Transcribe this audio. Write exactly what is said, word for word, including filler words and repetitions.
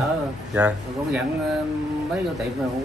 Dạ. Cũng dặn mấy cái tiệm.